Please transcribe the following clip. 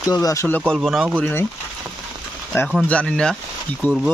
হবে আসলে কল্পনাও করি নাই। এখন জানি না কি করব।